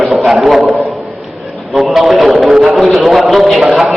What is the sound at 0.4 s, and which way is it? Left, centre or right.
Speech, centre.